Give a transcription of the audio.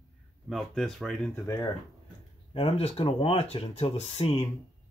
Melt this right into there. And I'm just going to watch it until the seam